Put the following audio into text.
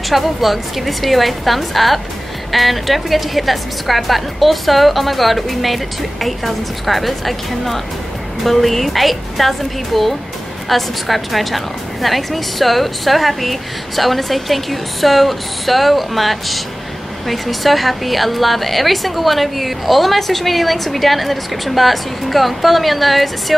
Travel vlogs, give this video a thumbs up and don't forget to hit that subscribe button. Also, oh my god, we made it to 8,000 subscribers. I cannot believe 8,000 people are subscribed to my channel. That makes me so, so happy. So I want to say thank you so, so much. It makes me so happy. I love every single one of you. All of my social media links will be down in the description bar, so you can go and follow me on those. See